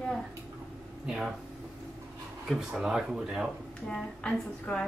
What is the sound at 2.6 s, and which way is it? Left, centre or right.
Speech, centre.